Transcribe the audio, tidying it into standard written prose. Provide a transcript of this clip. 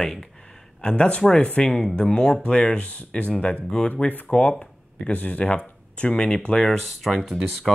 And that's where I think the more players isn't that good with co-op, because you have too many players trying to discuss.